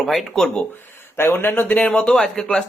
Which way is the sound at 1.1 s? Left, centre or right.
Left.